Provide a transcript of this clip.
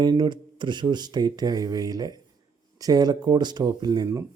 Payyanur Thrissur state ഹൈവേയിലെ Chelakode സ്റ്റോപ്പിൽ നിന്നും.